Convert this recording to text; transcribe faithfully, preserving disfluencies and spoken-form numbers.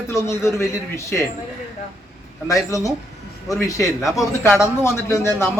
രണ്ടായിരത്തിലൊന്നും ഇതൊരു വലിയൊരു വിഷയമില്ല, രണ്ടായിരത്തിലൊന്നും ഒരു വിഷയമില്ല. അപ്പോൾ ഇത് കടന്നു വന്നിട്ടില്ല. നമ്മ.